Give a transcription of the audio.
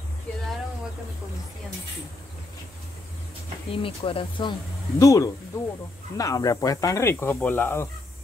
Quedaron igual que mi conciencia. Y mi corazón. Duro. Duro. No, hombre, pues están ricos los volados.